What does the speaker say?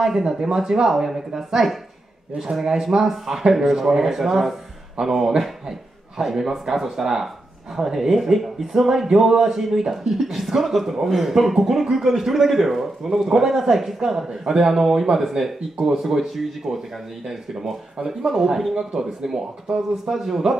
前での出待ちはおやめください。よろしくお願いします。はい、よろしくお願いいたします。あのね、始めますか、そしたら。いつの間に両足抜いたの？気づかなかったの？多分ここの空間で一人だけだよ。そんなことない。ごめんなさい、気づかなかったです。で、今ですね、一個すごい注意事項って感じで言いたいんですけども、今のオープニングアクトはですね、もうアクターズスタジオだ。